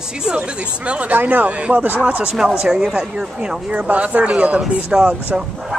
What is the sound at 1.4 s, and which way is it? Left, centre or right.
Speech, right.